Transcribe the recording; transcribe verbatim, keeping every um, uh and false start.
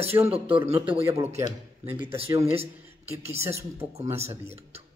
Doctor, no te voy a bloquear. La invitación es que quizás un poco más abierto.